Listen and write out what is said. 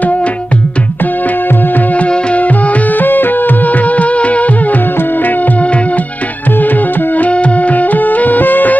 (no speech)